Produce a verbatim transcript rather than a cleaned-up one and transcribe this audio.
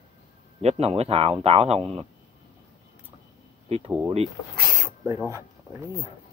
Nhất là mới thả ông táo xong kích thủ đi. Đây rồi. Đấy.